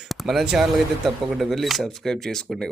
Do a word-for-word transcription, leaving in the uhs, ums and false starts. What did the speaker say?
మన ఛానల్ అయితే తప్పకుండా వెళ్ళి సబ్స్క్రైబ్ చేసుకోండి.